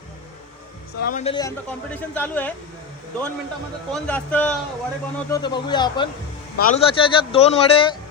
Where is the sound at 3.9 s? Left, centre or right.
Centre.